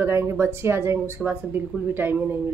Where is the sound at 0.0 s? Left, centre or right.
Right.